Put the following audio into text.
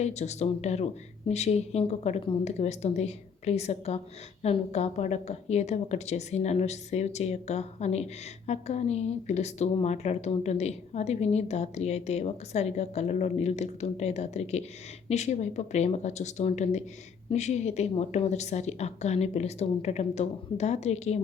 చూస్తూ ఉంటారు. నిషి ఇంకొక అడుగు ముందుకు వేస్తుంది. ప్లీజ్ అక్క, నన్ను కాపాడక్క, ఏదో ఒకటి చేసి నన్ను సేవ్ చేయక్క అని అక్క అని పిలుస్తూ మాట్లాడుతూ ఉంటుంది. అది విని దాత్రి అయితే ఒక్కసారిగా కళ్ళలో నీళ్ళు తిరుగుతుంటాయి. దాత్రికి నిషి వైపు ప్రేమగా చూస్తూ ఉంటుంది. నిషి అయితే మొట్టమొదటిసారి అక్క అని పిలుస్తూ ఉండటంతో దాత్రికి.